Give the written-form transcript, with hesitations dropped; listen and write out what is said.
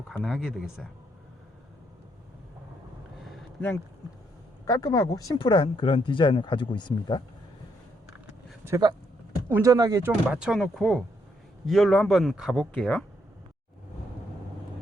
가능하게 되겠어요. 그냥 깔끔하고 심플한 그런 디자인을 가지고 있습니다. 제가 운전하기 좀 맞춰 놓고 2열로 한번 가볼게요.